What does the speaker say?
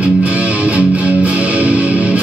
(no speech)